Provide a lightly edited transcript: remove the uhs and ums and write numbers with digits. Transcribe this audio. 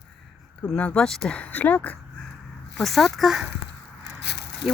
Тут у нас, бачите, шлях, посадка. І